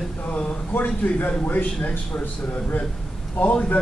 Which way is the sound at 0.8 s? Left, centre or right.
Left.